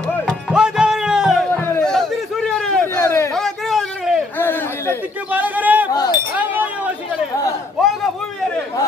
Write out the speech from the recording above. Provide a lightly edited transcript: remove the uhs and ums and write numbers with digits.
ஓ தேவர்களே, சந்திர சூரியரே, நவகிரகங்களே, சக்திக்கு பாலகரே, ஆகாயவாசிகளே, உலக பூமியரே.